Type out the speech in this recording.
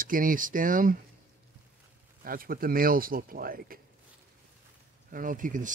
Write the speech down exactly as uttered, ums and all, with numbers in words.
Skinny stem. That's what the males look like. I don't know if you can